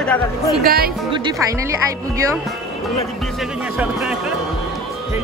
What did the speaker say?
So guys, Guddi finally आइपुग्यो।